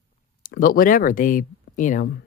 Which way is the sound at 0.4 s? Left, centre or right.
Left.